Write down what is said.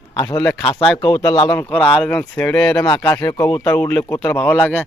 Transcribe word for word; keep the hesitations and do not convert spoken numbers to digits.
আসলে খাঁচায় কবুতর লালন করা আর এরকম ছেড়ে এরকম আকাশে কবুতর উড়লে কত ভালো লাগে।